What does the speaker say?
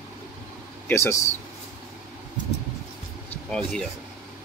Cases all here.